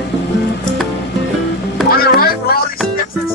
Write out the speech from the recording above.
On the right were all these sticks and